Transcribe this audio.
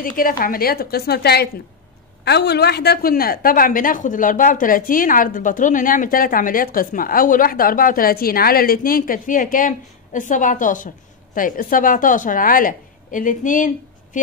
كده في عمليات القسمة بتاعتنا. أول واحدة كنا طبعا بناخد ال 34 عرض الباترون ونعمل 3 عمليات قسمة. أول واحدة 34 على الاتنين كانت فيها كام؟ ال 17. طيب ال 17 على الاتنين.